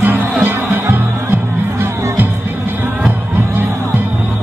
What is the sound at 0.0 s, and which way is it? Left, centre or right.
Music, right.